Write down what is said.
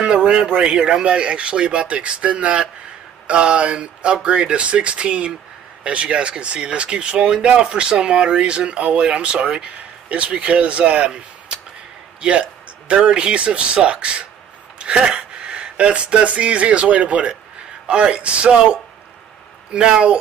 The ramp right here. I'm actually about to extend that and upgrade to 16. As you guys can see, this keeps falling down for some odd reason. Oh wait, I'm sorry. It's because, yeah, their adhesive sucks. That's the easiest way to put it. Alright, so now